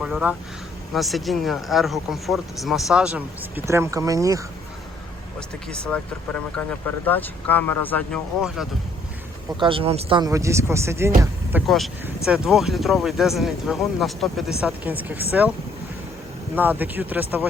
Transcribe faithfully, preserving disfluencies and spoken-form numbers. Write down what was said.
Кольора. На сидіння Ergo Comfort з масажем, з підтримками ніг. Ось такий селектор перемикання передач, камера заднього огляду. Покажу вам стан водійського сидіння. Також це двохлітровий дизельний двигун на сто п'ятдесят кінських сил на D Q триста вісімдесят.